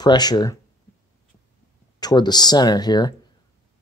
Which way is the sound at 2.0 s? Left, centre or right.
Centre.